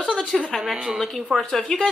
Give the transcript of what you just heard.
Those are the two that I'm actually looking for. So if you guys